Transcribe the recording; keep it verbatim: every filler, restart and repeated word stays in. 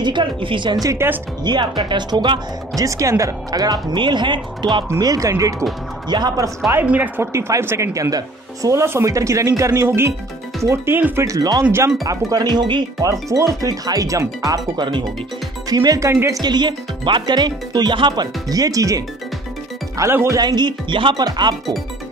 Physical efficiency test, ये आपका test होगा जिसके अंदर अगर आप मेल हैं तो आप मेल कैंडिडेट को यहां पर पाँच मिनट पैंतालीस सेकंड के अंदर सोलह सौ मीटर की रनिंग करनी होगी, चौदह feet long jump आपको करनी होगी और चार feet high jump आपको करनी होगी। फीमेल कैंडिडेट्स के लिए बात करें तो यहां पर ये चीजें अलग हो जाएंगी। यहां पर आपको।